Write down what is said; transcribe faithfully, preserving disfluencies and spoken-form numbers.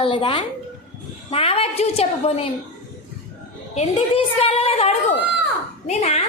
లేదా? నా వైపు చూసి చెప్పు పోనీ. ఎందుకు తీసుకెళ్ళలేదు అడుగు. నేను.